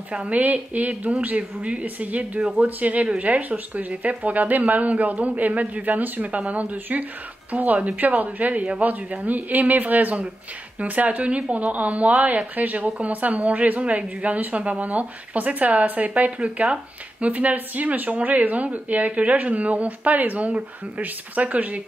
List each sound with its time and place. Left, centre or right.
0.1 s a woman's voice: right
16.1 s speech: right